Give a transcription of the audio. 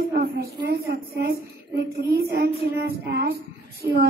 Professional success with three sons in her stash, she